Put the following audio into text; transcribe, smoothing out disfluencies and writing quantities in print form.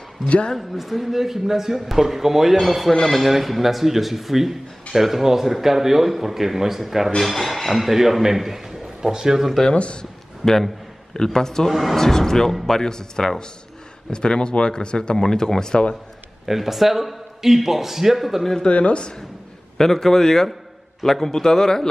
Ya no estoy yendo al gimnasio porque como ella no fue en la mañana al gimnasio, yo sí fui, pero entonces vamos a hacer cardio hoy porque no hice cardio anteriormente. Por cierto, Altayanos, vean, el pasto sí sufrió varios estragos. Esperemos vuelva a crecer tan bonito como estaba en el pasado. Y por cierto, también, Altayanos, vean lo que acaba de llegar. La computadora.